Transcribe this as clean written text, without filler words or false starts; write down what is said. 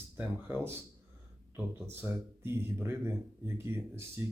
STEM Health, тобто це ті гібриди, які стійкі.